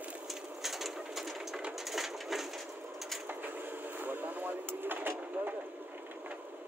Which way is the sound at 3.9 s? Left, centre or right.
Right.